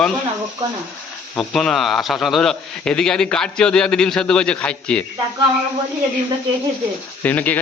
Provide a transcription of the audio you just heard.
না বকো না। বকো না, আসার সময় ধরো এদিকে একদিন কাটছে, ওদিকে একদিন ডিম সেদ্ধ করেছে খাচ্ছে। দেখো আমাকে বলছি যে ডিমটা কে খেয়েছে? ডিমটা কে?